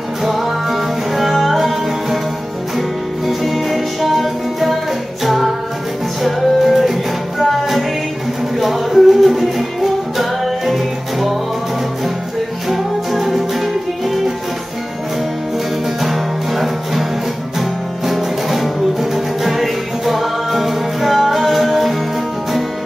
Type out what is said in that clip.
ความรัก ที่ฉันได้จากเธออย่างไร ก็รู้ดีว่าไม่ พอ แต่ขอทำให้ดีที่สุด ขอบคุณในความรัก